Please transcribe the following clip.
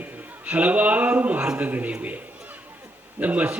ಹಲವಾರು ಮಾರ್ಗಗಳಿವೆ. ನಮ್ಮ.